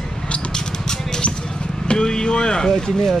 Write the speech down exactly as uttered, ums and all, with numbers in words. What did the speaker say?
烧鱼花啦。对，今天。